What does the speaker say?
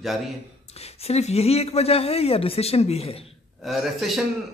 जारी है। सिर्फ यही एक वजह है या रिसेशन भी है? रिसेशन।